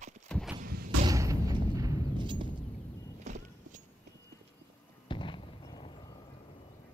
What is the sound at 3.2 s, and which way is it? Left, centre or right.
Clip-clop, right.